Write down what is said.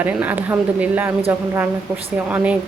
আলহামদুলিল্লাহ আমি যখন রান্না করছি অনেক।